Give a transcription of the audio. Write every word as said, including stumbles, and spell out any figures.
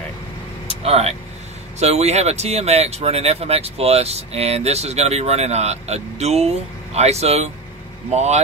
All right, so we have a T M X running F M X Plus, and this is gonna be running a, a dual I S O mod.